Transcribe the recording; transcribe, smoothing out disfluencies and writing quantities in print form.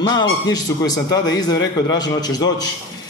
Malu knjižicu koju sam tada izdao i rekao: Dražen, hoćeš doći?